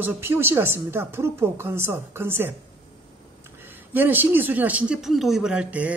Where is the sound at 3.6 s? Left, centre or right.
Centre.